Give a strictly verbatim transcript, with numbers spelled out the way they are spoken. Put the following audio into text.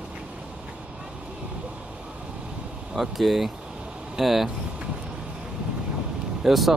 Ok. É. Eu só